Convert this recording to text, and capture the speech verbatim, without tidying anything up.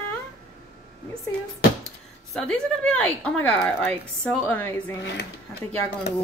You see us. So these are gonna be like, oh my god, like so amazing. I think y'all gonna